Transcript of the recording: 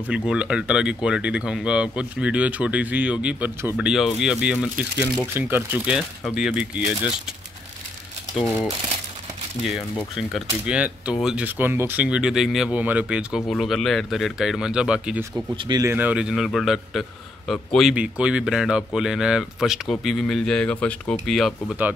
फिर gold ultra की quality दिखाऊंगा आपको। वीडियो छोटी सी होगी पर बढ़िया होगी। अभी हम इसकी अनबॉक्सिंग कर चुके हैं, अभी अभी की है जस्ट, तो ये अनबॉक्सिंग कर चुके हैं। तो जिसको अनबॉक्सिंग वीडियो देखनी है वो हमारे पेज को फॉलो कर ले @kitemanja। बाकी जिसको कुछ भी लेना है ओरिजिनल प्रोडक्ट, कोई भी ब्रांड आपको लेना है, फर्स्ट कॉपी भी मिल जाएगा। फर्स्ट कॉपी आपको बता।